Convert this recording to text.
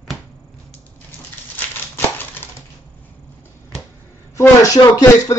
For a showcase for